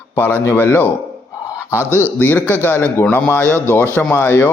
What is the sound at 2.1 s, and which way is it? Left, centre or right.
Speech, left.